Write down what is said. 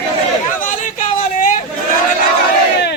కావాలి, కావాలి.